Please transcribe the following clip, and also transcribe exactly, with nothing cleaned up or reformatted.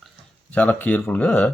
చాలా కేర్ఫుల్గా.